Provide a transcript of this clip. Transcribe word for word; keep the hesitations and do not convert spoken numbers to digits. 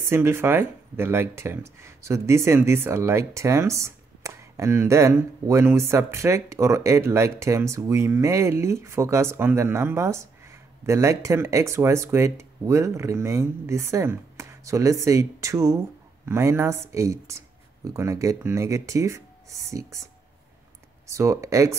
Simplify the like terms. So this and this are like terms. And then when we subtract or add like terms, we merely focus on the numbers. The like term xy squared will remain the same. So let's say two minus eight, we're gonna get negative six. So x